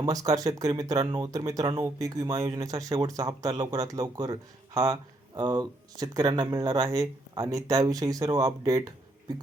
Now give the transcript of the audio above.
नमस्कार शेतकरी मित्रांनो, तर मित्रांनो, पीक विमा योजनेचा शेवटचा हप्ता लवकरात लवकर हा शेतकऱ्यांना मिळणार आहे आणि त्याविषयी सर्व अपडेट. पीक.